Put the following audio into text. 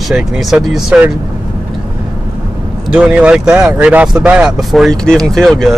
Shake, and he said you started doing you like that right off the bat before you could even feel good.